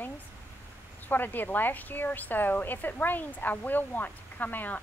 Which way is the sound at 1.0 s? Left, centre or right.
Left.